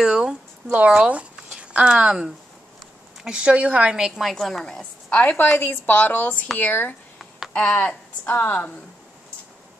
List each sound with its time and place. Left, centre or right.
0.0 s a sound: centre
0.7 s speech: right
3.3 s a woman's voice: centre
3.9 s a woman's voice: centre
5.1 s a woman's voice: left
7.2 s a sound: centre
7.5 s a woman's voice: left